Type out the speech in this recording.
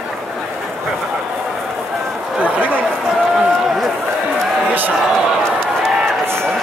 あれがよいしょ。